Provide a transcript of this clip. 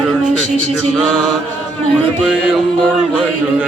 ശേഷിച്ചില്ല. മഴ പെയ്യുമ്പോൾ വയലുകൾ.